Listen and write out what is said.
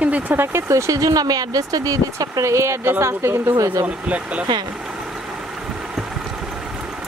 কিন্তু ইচ্ছা থাকে, তো সেই জন্য আমি অ্যাড্রেসটা দিয়ে দিচ্ছি, আপনারা এই অ্যাড্রেসে আসলে কিন্তু হয়ে যাবে। হ্যাঁ।